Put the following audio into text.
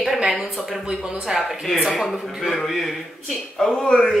Per me, non so per voi quando sarà, perché non so quando pubblico. È vero, ieri? Sì. Auguri!